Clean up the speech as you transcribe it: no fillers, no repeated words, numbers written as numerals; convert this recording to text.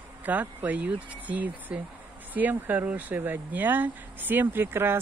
Как поют птицы. Всем хорошего дня, всем прекрасного.